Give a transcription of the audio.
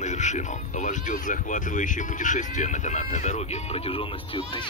На вершину. Вас ждет захватывающее путешествие на канатной дороге протяженностью.